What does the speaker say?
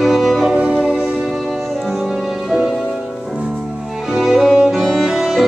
(no speech)